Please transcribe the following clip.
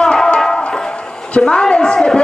कि मैंने इसके।